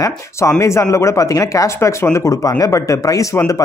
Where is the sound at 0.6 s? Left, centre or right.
Left.